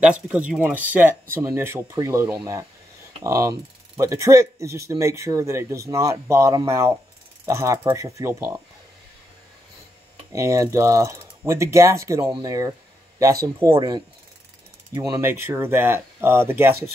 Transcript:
That's because you want to set some initial preload on that. But the trick is just to make sure that it does not bottom out the high pressure fuel pump. And with the gasket on there, that's important. You want to make sure that the gasket's